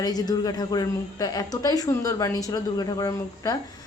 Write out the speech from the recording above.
আর এই যে দুর্গা ঠাকুরের মুখটা এতটাই সুন্দর বানিয়েছিল দুর্গা ঠাকুরের মুখটা।